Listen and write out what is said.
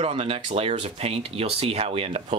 Put on the next layers of paint, you'll see how we end up pulling.